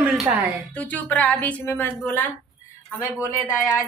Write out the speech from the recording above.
मिलता है। तू चुप रहा, बीच में मत बोला, हमें बोले दा। आज।